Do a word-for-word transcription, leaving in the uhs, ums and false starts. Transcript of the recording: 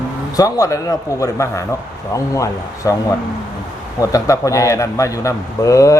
สองงวดแล้วเนาะปู่บ่ได้มาหาเนาะ สองงวดแล้ว สองงวดงวดตั้งแต่พ่อใหญ่อันนั้นมาอยู่นำ เบอ